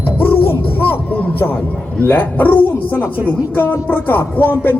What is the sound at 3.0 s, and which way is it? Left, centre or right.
Speech, right.